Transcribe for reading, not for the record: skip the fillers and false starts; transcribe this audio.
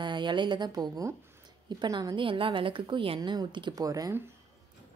இலையில தான் போகும். இப்போ நான் வந்து எல்லா விளக்குக்கும் எண்ணெய் ஊற்றிக்க போகிறேன்.